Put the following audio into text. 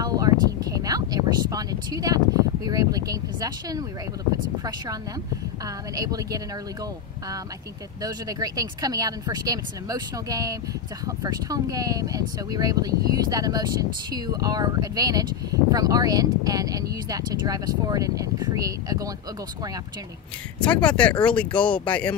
Our team came out and responded to that. We were able to gain possession. We were able to put some pressure on them and able to get an early goal. I think that those are the great things coming out in the first game. It's an emotional game. It's a first home game. And so we were able to use that emotion to our advantage from our end and use that to drive us forward and create a goal scoring opportunity. Talk about that early goal by